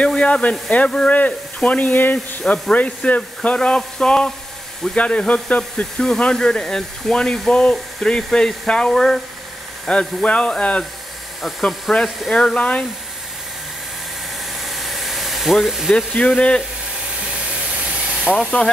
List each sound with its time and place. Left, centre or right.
0.0 s speech: left
8.9 s speech: centre
9.8 s speech: left
11.9 s speech: centre
12.5 s speech: left
14.6 s a sound: centre
16.3 s speech: left
17.2 s steam: right
18.6 s speech: left